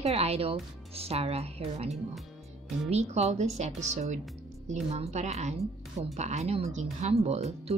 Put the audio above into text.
Our idol, Sarah Geronimo. And we call this episode, Limang Paraan Kung Paano Maging Humble.